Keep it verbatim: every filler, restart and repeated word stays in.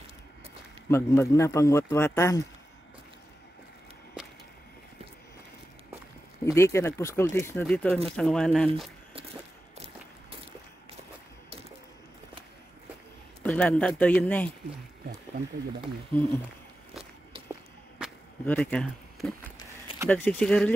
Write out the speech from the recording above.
Magmag na pangwatwatan. Hindi ka nagpuskol no dito ay masangwanan. Paglanda to yun eh. Mm-mm. Gore ka. Dagsiksigarilyo.